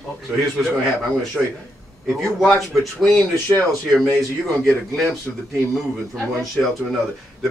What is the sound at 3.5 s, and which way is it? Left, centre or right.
Speech, left.